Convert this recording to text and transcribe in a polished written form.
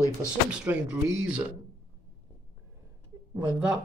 For some strange reason, when that